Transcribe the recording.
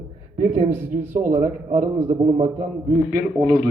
Bir temsilcisi olarak aranızda bulunmaktan büyük bir onur duyuyorum.